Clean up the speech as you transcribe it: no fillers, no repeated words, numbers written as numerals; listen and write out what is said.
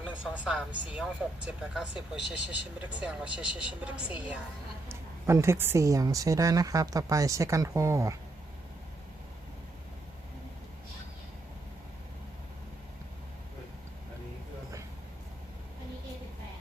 1 2 3 4 5 6 7 8 9 10เช็คเช็คเช็คบันทึกเสียงเราเช็คเช็คเช็คบันทึกเสียง บันทึกเสียงใช้ได้นะครับ ต่อไปเช็คการโทร อันนี้ A18